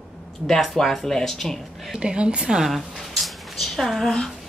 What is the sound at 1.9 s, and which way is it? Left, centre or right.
Speech, right.